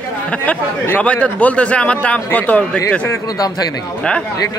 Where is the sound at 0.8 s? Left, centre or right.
Centre.